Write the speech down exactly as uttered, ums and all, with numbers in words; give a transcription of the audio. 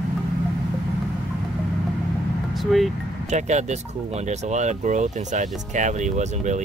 Sweet. Check out this cool one. There's a lot of growth inside this cavity. It wasn't really